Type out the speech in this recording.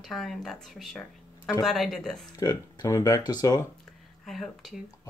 Time, that's for sure. I'm glad I did this. Good. Coming back to SOA? I hope to.